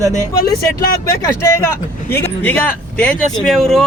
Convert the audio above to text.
ಅಲ್ಲಿ ಸೆಟ್ಲ್ ಆಗ್ಬೇಕಷ್ಟೇ. ಈಗ ಈಗ ಈಗ ತೇಜಸ್ವಿ ಅವರು.